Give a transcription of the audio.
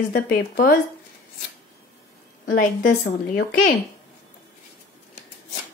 The papers like this only, okay.